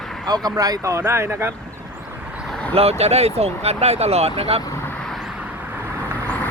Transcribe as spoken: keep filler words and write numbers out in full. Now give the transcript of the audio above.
เอากำไรต่อได้นะครับ เราจะได้ส่งกันได้ตลอดนะครับ